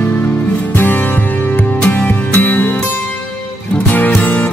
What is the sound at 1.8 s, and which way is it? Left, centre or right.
Music, centre.